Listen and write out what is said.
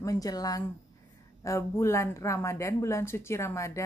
Menjelang bulan Ramadan, bulan suci Ramadan.